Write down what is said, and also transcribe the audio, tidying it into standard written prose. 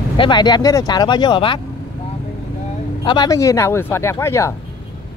Cái vải đẹp nhất là trả được bao nhiêu hả bác? 30.000 đấy. À, 30.000 nào? Ui, sọt đẹp quá nhở.